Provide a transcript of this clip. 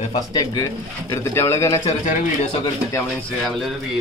First egg എടുത്തിട്ട് നമ്മളിങ്ങനെ ചെറിയ ചെറിയ വീഡിയോസൊക്കെ എടുത്തിട്ട് നമ്മൾ ഇൻസ്റ്റാഗ്രാമിൽ ഒരു റീൽ.